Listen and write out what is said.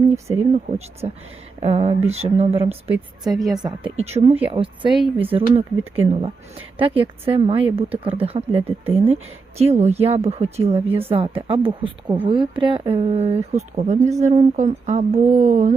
Мені все рівно хочеться більшим номером спиць це в'язати. І чому я ось цей візерунок відкинула? Так як це має бути кардиган для дитини, тіло я би хотіла в'язати або хустковим візерунком, або, ну,